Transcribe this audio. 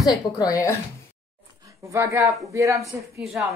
Tutaj pokroję. Uwaga, ubieram się w piżamę.